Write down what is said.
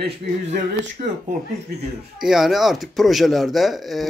5100 devre çıkıyor. Korkunç bir devir. Yani artık projelerde.